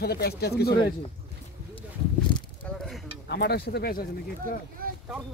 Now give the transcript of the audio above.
সুন্দর হয়েছে। আমারটার সাথে প্যাচ আছে নাকি একটা?